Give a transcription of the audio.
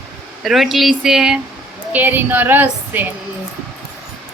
રોટલી છે, કેરીનો રસ છે.